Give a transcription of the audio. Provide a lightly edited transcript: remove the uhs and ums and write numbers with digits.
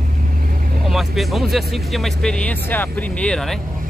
Vamos dizer assim que tem uma experiência primeira, né?